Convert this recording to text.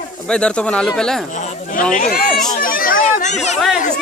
भाई इधर तो बना लो पहले गाँव के।